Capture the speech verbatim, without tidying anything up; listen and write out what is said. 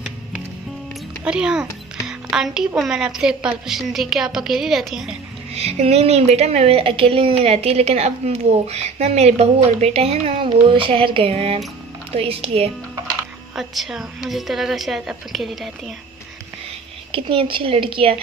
अरे हाँ आंटी, वो मैंने आपसे एक बात पूछनी थी कि आप अकेली रहती हैं? नहीं नहीं बेटा, मैं अकेली नहीं रहती, लेकिन अब वो ना मेरे बहू और बेटा हैं ना, वो शहर गए हुए हैं, तो इसलिए। अच्छा, मुझे तो लगा शायद आप अकेली रहती हैं। कितनी अच्छी लड़की है।